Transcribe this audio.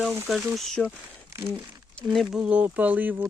Я вам кажу, що не було поливу.